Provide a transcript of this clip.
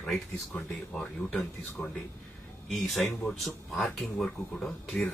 Right తీసుకోండి are you turn తీసుకోండి. ఈ sign boards parking వరకు కూడా క్లియర్.